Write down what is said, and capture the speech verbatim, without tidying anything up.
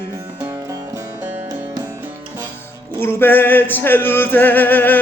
Gurbet elde.